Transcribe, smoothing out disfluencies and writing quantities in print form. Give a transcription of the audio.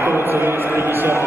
Готовится вес 50.